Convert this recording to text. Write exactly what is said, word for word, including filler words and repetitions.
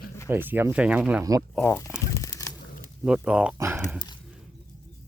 ใส่เสียมใส่หยังล่ะหดออก ลดออก